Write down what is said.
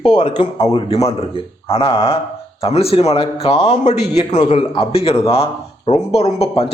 இப்போ வரைக்கும் அவங்களுக்கு டிமாண்ட் இருக்குது. ஆனால் தமிழ் சினிமாவில் காமெடி இயக்குநர்கள் அப்படிங்கிறது தான் ரொம்ப ரொம்ப பஞ்ச.